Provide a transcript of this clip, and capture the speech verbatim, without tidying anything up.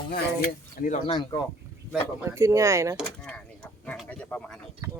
ง่ายอันนี้อันนี้เรานั่งก็ได้ประมาณ มันขึ้นง่ายนะ อ่านี่ครับนั่งก็จะประมาณนี้